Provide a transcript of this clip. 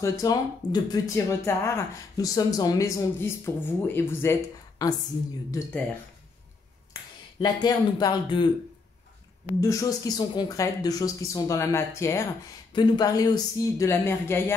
Temps, de petits retards, nous sommes en maison 10 pour vous et vous êtes un signe de terre. La terre nous parle de choses qui sont concrètes, de choses qui sont dans la matière, peut nous parler aussi de la mère Gaïa.